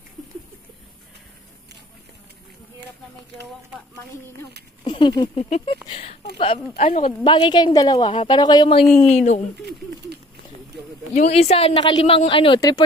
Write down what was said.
Ang hirap na may jowang manginginom. Ano, bagay kayong dalawa ha? Para kayo manginginom. Yung isa, nakalimang ano, triple.